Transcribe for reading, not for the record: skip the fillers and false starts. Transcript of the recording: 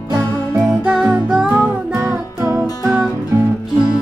誰がどうだとか。